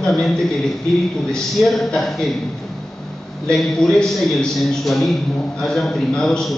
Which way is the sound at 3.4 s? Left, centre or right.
Centre.